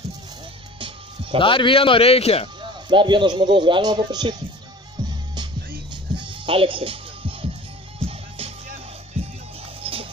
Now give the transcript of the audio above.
Dar vieno reikia. Dar vieno žmogaus galima paprašyti? Aleksai.